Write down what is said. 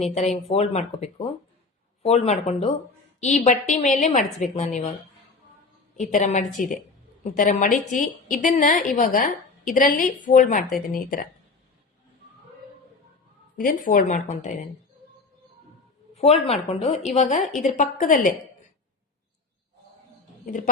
ಈ ಥರ ಹಿಂಗೆ ಫೋಲ್ಡ್ ಮಾಡ್ಕೋಬೇಕು. ಫೋಲ್ಡ್ ಮಾಡಿಕೊಂಡು ಈ ಬಟ್ಟಿ ಮೇಲೆ ಮಡಚ್ಬೇಕು. ನಾನು ಇವಾಗ ಈ ಥರ ಮಡಚಿದೆ. ಈ ಥರ ಮಡಿಚಿ ಇದನ್ನು ಇವಾಗ ಇದರಲ್ಲಿ ಫೋಲ್ಡ್ ಮಾಡ್ತಾ ಇದ್ದೀನಿ. ಈ ಥರ ಇದನ್ನು ಫೋಲ್ಡ್ ಮಾಡ್ಕೊತಾ ಇದ್ದೇನೆ. ಫೋಲ್ಡ್ ಮಾಡಿಕೊಂಡು ಇವಾಗ ಇದ್ರ ಪಕ್ಕದಲ್ಲೇ.